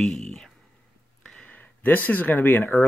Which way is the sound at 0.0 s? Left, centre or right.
Centre.